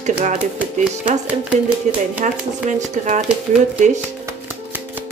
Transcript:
Gerade für dich? Was empfindet hier dein Herzensmensch gerade für dich?